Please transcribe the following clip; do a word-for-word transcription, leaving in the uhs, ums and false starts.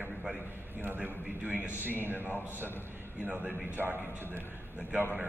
Everybody, you know, they would be doing a scene and all of a sudden, you know, they'd be talking to the, the governor.